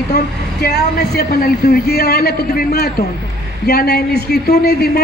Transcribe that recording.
Και άμεση επαναλειτουργία όλων των τμήματων για να ενισχυθούν οι δημόσιες.